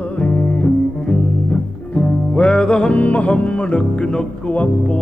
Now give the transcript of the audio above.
Where the hum hum look no.